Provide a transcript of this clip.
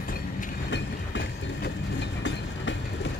(no speech)